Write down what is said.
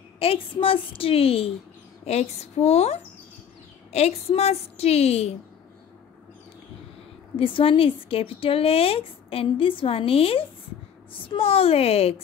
Xmas tree. X for Xmas tree. This one is capital X and this one is small x.